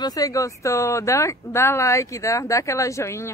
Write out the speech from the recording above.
Se você gostou, dá like, dá aquela joinha.